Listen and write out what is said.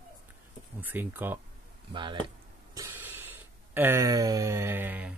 Un 5, vale.